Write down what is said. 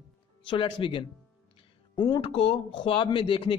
So let's begin. ऊँट को ख्वाब में देखने।